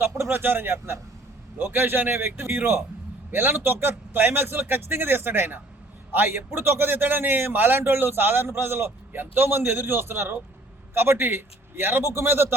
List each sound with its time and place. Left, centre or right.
0.0 s a man's voice: right